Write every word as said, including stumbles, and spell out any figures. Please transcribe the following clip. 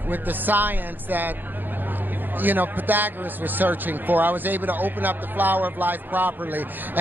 With the science that, you know, Pythagoras was searching for. I was able to open up the flower of life properly.